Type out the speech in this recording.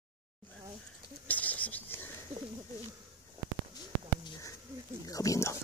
Kom igen då.